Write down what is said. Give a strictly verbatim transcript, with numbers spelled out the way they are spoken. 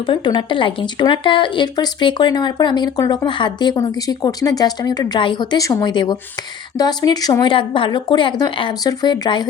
টোনারটা লাগিয়ে নিচ্ছি। টোনারটা এরপর স্প্রে করে নেওয়ার পর আমি কোনো রকম হাত দিয়ে কোনো কিছুই করছি না, জাস্ট আমি ওটা ড্রাই হতে সময় দেবো। দশ মিনিট সময় রাখবো, ভালো করে একদম অ্যাবজর্ব হয়ে ড্রাই।